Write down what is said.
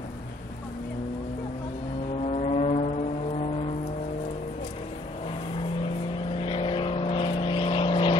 (no speech)